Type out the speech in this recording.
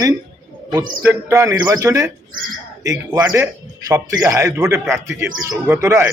প্রত্যেকটা নির্বাচনে এই ওয়ার্ডে সব থেকে হাইয়েস্ট ভোটে প্রার্থী যেতে সৌগত রায়।